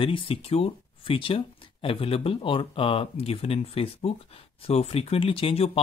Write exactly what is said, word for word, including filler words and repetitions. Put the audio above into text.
Very secure feature available or uh, given in Facebook. So frequently change your